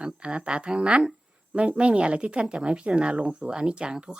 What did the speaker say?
อนัตตาทั้งนั้น ไม่มีอะไรที่ท่านจะไม่พิจารณาลงสู่อนิจจังทุก